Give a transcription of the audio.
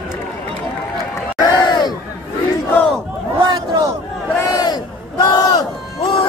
6, 5, 4, 3, 2, 1.